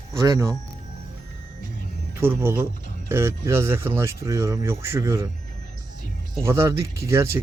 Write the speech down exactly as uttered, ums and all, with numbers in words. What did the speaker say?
Renault turbolu. Evet, biraz yakınlaştırıyorum. Yokuşu görün. O kadar dik ki gerçekten.